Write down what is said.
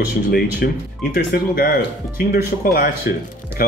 Gostinho de leite. Em terceiro lugar, o Kinder Chocolate. Aquela